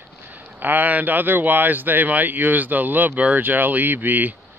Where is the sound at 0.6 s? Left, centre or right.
Right.